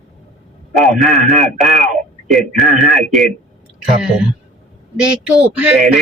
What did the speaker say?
9559 7557 ครับผม เลขธูป ห้า แต่